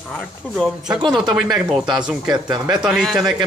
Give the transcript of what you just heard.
Hát tudom, csak... Hát gondoltam, hogy megnótázunk ketten. Betanítja nekem.